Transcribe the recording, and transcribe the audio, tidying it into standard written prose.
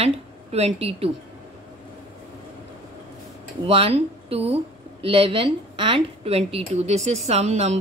And 22. 1, 2, 11 and 22. This is sum number.